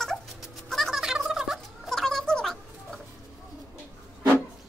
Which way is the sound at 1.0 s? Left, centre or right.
Centre.